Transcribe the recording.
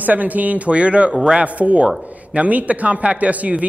17 Toyota RAV4. Now meet the compact SUV.